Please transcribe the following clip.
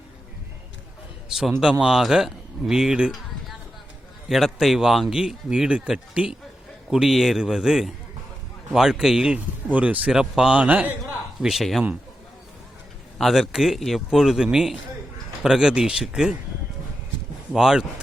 சொந்தமாக வீடு இடத்தை வாங்கி வீடு கட்டி குடியேறுவது வாழ்க்கையில் ஒரு சிறப்பான விஷயம். அதற்கு எப்பொழுதுமே பிரகதீஷுக்கு வாழ்த்து.